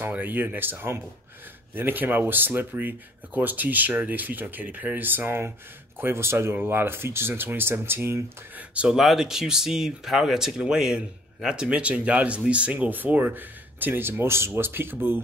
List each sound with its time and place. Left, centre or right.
0.1 s speech: right
8.9 s speech: centre; by 15.1 s right